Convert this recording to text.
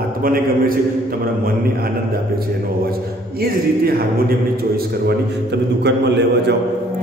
આત્માને ગમે છે, તમારા મનને આનંદ આપે છે એનો અવાજ. એ જ રીતે હાર્મોનિયમની ચોઈસ કરવાની. તમે દુકાનમાં લેવા જાઓ.